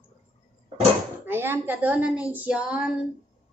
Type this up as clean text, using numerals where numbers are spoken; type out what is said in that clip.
Ayan, Kadonna Nation.